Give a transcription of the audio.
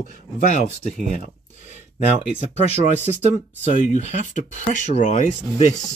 valve sticking out. Now it's a pressurized system, so you have to pressurize this.